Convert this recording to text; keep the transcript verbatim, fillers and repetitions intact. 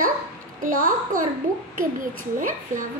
Clock और book के बीच में फ्लावर।